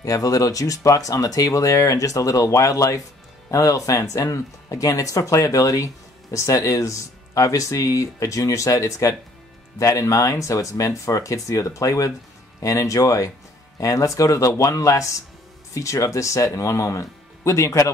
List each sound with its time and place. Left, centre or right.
0.0 s speech: left